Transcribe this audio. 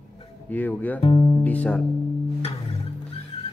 ये हो गया डी शार्प।